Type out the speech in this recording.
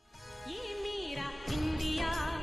ये मेरा इंडिया।